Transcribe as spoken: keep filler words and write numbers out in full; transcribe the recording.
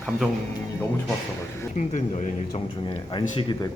감정이 너무 좋았어가지고 힘든 여행 일정 중에 안식이 되고.